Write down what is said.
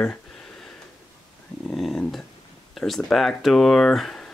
And there's the back door.